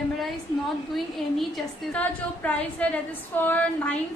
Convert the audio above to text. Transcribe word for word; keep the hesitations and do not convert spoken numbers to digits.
Camera is not doing any justice. का जो price है, that is for nine.